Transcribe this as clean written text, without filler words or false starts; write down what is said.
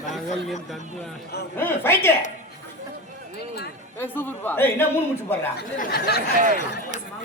Fight. சூப்பர்ப்பா. ஏய், என்ன மூணு முடிச்சு போடுறா?